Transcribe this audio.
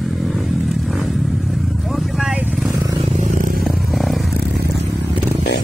Okay, bye.